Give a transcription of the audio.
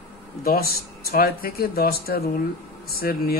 6 থেকে 10টা রুলসের নিয়ম।